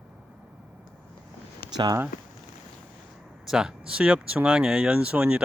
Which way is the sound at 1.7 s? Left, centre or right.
Right.